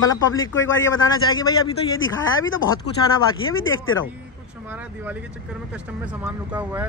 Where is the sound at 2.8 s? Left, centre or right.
Left.